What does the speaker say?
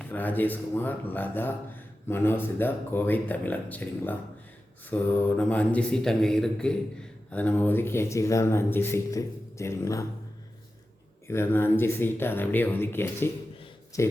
ராஜேஷ்குமார், லதா, மனோசிதா, கோவை தமிழன். சரிங்களா? ஸோ நம்ம 5 சீட் அங்கே இருக்குது, அதை நம்ம ஒதுக்கியாச்சு. இதுதான் அந்த 5 சீட்டு. சரிங்களா? இது அந்த 5 சீட்டு அதை அப்படியே ஒதுக்கியாச்சு. சரி.